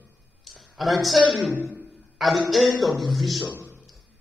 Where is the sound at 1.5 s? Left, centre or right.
Right.